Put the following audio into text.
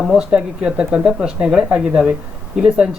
Most ಆಗಿ ಕೇಳ್ತಕ್ಕಂಥ ಪ್ರಶ್ನೆಗಳೇ ಆಗಿದ್ದಾವೆ. ಇಲ್ಲಿ.